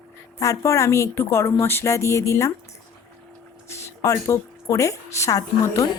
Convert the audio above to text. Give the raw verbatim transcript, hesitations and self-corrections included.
তারপর আমি একটু গরম মশলা দিয়ে দিলাম, অল্প করে স্বাদ মতন।